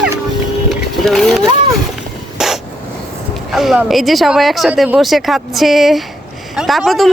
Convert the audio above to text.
এই যে সবাই একসাথে বসে খাচ্ছে। তারপর তোমরা।